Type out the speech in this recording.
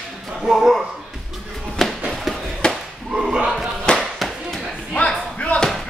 Макс, бедра!